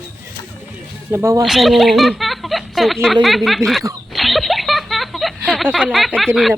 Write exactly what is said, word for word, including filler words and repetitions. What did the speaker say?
Nabawasan na ng isang kilo yung bilbil ko. Kakalakad kanina.